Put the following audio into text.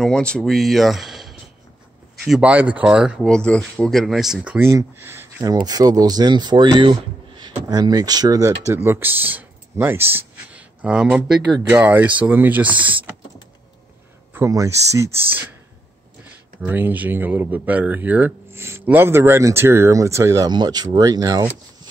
Once you buy the car, we'll get it nice and clean, and we'll fill those in for you and make sure that it looks nice. I'm a bigger guy, so let me just put my seats arranging a little bit better here. Love the red interior, I'm going to tell you that much right now.